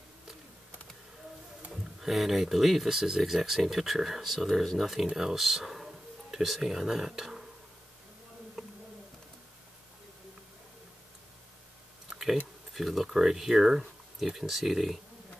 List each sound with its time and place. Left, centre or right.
1.7 s speech: centre
8.6 s a sound: centre
12.7 s speech: centre